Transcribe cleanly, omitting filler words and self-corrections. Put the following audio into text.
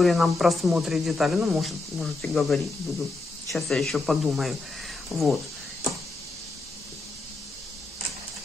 Просмотре детали. Ну, можете говорить, буду. Сейчас я еще подумаю. Вот.